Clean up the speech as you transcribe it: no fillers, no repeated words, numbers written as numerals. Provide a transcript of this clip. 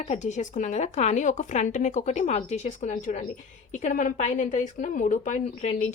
Cut చేసేసుకున్నాం కదా, కానీ ఒక ఫ్రంట్ నెక్ ఒకటి మార్క్ చేసేసుకుందాం. చూడండి, ఇక్కడ మనం పైన ఎంత తీసుకున్నాం, 3.2.